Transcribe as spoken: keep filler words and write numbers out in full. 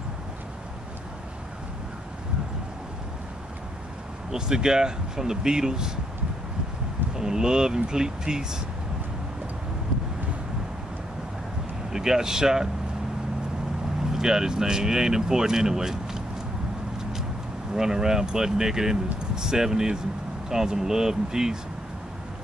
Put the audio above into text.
What's the guy from the Beatles? From Love and Peace. That got shot. Forgot his name. It ain't important anyway. Running around butt naked in the seventies and calling some love and peace.